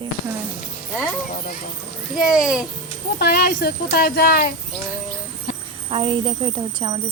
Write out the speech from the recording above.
হ্যাঁ। কোথায় আইছে, কোথায় যায়? আর এই দেখো, এটা হচ্ছে আমাদের।